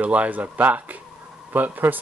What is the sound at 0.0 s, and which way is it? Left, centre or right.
Speech, right.